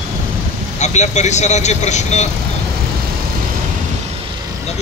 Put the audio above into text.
आपल्या परिसराचे प्रश्न.